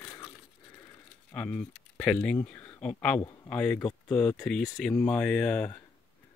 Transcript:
I'm pelling on. Ow! I got trees in my.